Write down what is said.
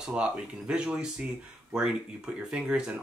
A lot where you can visually see where you put your fingers and